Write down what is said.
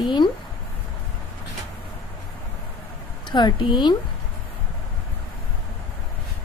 13.